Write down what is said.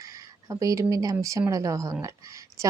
അപ്പോൾ ഇരുമ്പിൻ്റെ അംശമുള്ള ലോഹങ്ങൾ.